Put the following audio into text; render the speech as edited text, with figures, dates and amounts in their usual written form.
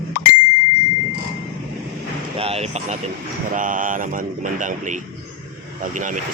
Kaya i-repack natin para naman gumanda ang play pag ginamit.